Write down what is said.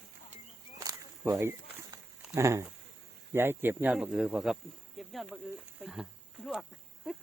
สวย ย้ายเก็บยอดบักอือพอครับ เก็บยอดบักอือไปลวก